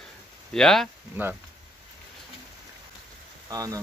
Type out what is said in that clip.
Ja? Da. Ana.